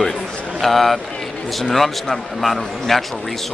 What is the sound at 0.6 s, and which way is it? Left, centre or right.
Speech, centre.